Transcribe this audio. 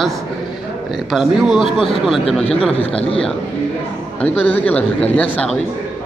Para mí hubo dos cosas con la intervención de la Fiscalía. A mí parece que la Fiscalía sabe.